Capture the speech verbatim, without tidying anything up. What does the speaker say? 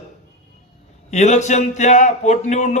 Election त्या पोटनिवडणूक.